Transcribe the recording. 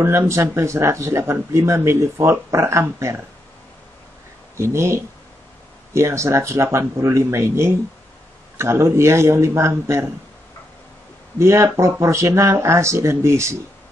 Sampai 185 milivolt per ampere. Ini yang 185 ini kalau dia yang 5 ampere. Dia proporsional AC dan DC.